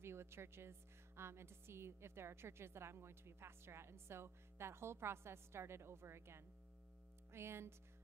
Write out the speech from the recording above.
With churches and to see if there are churches that I'm going to be a pastor at. And so that whole process started over again. And